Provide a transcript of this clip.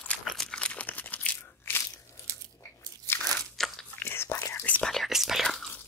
Espalhar, espalhar, espalhar.